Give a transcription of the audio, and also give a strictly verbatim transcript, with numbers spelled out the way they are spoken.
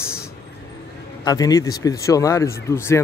Avenida Expedicionários duzentos.